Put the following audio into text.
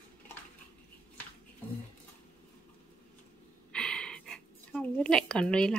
Không biết lại còn đi.